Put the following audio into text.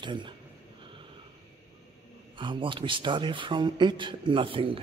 And what we study from it? Nothing.